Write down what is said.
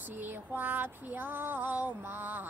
雪花飘满。